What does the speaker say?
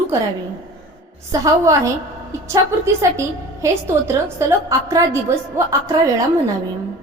करावे. सहावं आहे, इच्छापूर्तीसाठी हे स्तोत्र सलग 11 दिवस व 11 वेळा म्हणावे.